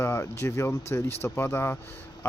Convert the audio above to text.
9 listopada.